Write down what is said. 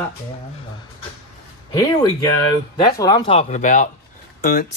Yeah, Here we go. That's what I'm talking about. Unts.